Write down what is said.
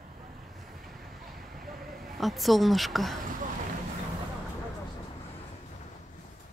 От солнышка.